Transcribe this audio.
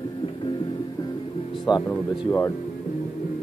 Slapping a little bit too hard.